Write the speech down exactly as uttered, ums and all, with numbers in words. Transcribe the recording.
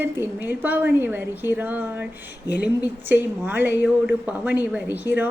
மேல் பவனி வருகிறாள். எலும்பிச்சை மாலையோடு பவனி வருகிறாள்.